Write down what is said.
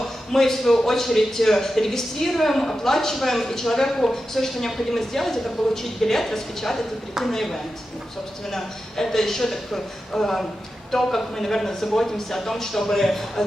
Мы, в свою очередь, регистрируем, оплачиваем, и человеку все, что необходимо сделать, это получить билет, распечатать и прийти на ивент. Ну, собственно, это еще так то, как мы, наверное, заботимся о том, чтобы